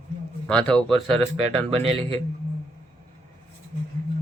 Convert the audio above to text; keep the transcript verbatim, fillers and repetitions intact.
માથા ઉપર સરસ પેટર્ન બનેલી છે.